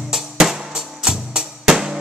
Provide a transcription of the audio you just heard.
(no speech)